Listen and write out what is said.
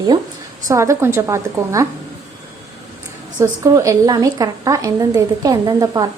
So அதை கொஞ்சம் பார்த்துக்கோங்க. ஸோ ஸ்க்ரூ எல்லாமே கரெக்டாக எந்தெந்த இதுக்கு எந்தெந்த பார்ட்.